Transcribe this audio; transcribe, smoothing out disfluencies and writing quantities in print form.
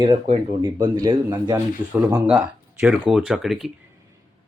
ఏ రకమైనటువంటి ఇబ్బంది లేదు. నంద్యాల నుంచి సులభంగా చేరుకోవచ్చు అక్కడికి.